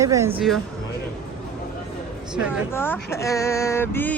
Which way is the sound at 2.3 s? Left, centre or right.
Centre.